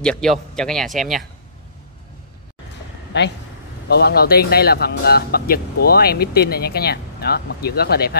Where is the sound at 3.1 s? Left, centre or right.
Left.